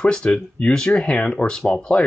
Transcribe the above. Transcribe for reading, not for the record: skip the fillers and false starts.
Twisted, use your hand or small pliers.